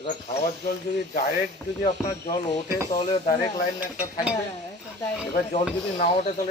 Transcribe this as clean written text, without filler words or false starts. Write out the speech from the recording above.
এবার খাওয়ার জল যদি ডাইরেক্ট যদি আপনার জল ওঠে তাহলে ডাইরেক্ট লাইন একটা থাকবে। এবার জল যদি না ওঠে তাহলে।